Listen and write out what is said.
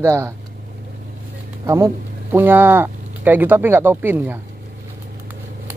Dah. Kamu punya kayak gitu tapi nggak tahu pinnya.